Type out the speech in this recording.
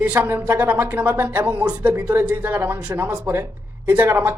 এই সামনের জায়গাটা মাকিনা মারবেন এবং মসজিদের ভিতরে যেই জায়গাটা মানুষের নামাজ পড়ে এই জায়গাটা।